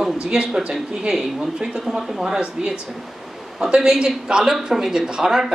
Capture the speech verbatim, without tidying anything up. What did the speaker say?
জিজ্ঞেস করছেন, কি হে, এই মন্ত্রই তো তোমাকে মহারাজ দিয়েছেন। অতএব এই যে কালক্রমে যে ধারাটা।